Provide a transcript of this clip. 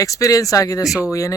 Experience ಆಗಿದೆ. So ಏನೇ.